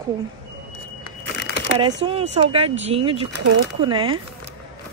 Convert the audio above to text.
Parece um salgadinho de coco, né?